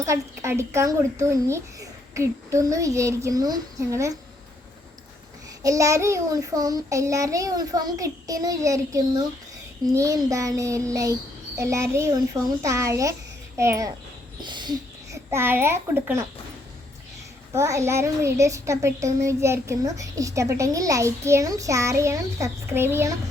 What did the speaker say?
അടിക്കാൻ കൊടുത്തു. ഇനി കിട്ടുമെന്ന് വിചാരിക്കുന്നു. ഞങ്ങൾ എല്ലാവരുടെയും യൂണിഫോം കിട്ടിയെന്ന് വിചാരിക്കുന്നു. ഇനി എന്താണ്, ലൈക്ക് എല്ലാവരുടെയും യൂണിഫോം താഴെ കൊടുക്കണം. അപ്പോൾ എല്ലാവരും വീഡിയോ ഇഷ്ടപ്പെട്ടു എന്ന് വിചാരിക്കുന്നു. ഇഷ്ടപ്പെട്ടെങ്കിൽ ലൈക്ക് ചെയ്യണം, ഷെയർ ചെയ്യണം, സബ്സ്ക്രൈബ് ചെയ്യണം.